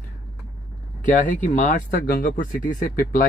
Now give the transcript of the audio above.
क्या है कि मार्च तक गंगापुर सिटी से पिपलाई